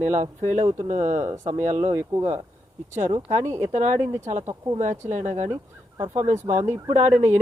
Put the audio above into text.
ఇలా ఫెయిల్ అవుతున్న సమయాల్లో ఎక్కువగా ఇచ్చారు. కానీ ఇతను ఆడింది చాలా తక్కువ మ్యాచ్లు అయినా కానీ పర్ఫార్మెన్స్ బాగుంది. ఇప్పుడు ఆడిన